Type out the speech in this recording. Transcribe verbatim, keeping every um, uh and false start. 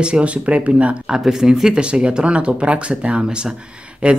Όσοι πρέπει να απευθυνθείτε σε γιατρό, να το πράξετε άμεσα. Εδώ